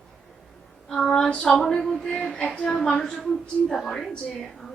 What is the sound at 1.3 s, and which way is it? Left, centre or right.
A woman's voice, left.